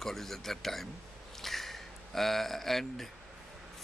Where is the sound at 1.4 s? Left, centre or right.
Centre.